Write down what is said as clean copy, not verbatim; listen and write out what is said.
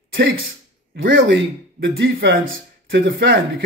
takes really the defense to defend.